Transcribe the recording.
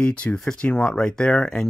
to 15 watt right there, and